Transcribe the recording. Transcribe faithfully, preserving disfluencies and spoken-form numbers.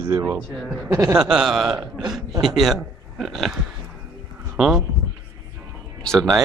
Wel. Ja. Huh? Is dat nij?